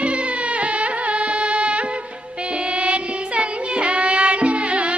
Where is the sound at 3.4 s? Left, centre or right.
Right.